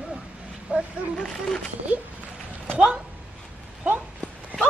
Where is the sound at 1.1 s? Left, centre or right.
Centre.